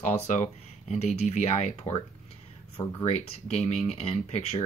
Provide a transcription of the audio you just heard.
Also, and a DVI port for great gaming and picture.